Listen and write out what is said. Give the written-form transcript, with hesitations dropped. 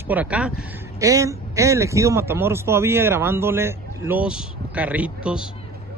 Por acá en el Ejido Matamoros todavía grabándole los carritos.